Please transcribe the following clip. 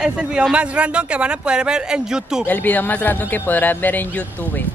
Es el video más random que van a poder ver en YouTube. El video más random que podrán ver en YouTube.